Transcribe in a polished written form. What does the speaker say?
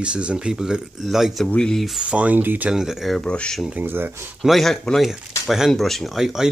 And people that like the really fine detail in the airbrush and things like that. By hand brushing, I